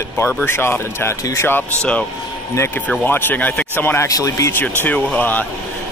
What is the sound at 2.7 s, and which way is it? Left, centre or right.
A man's voice, left.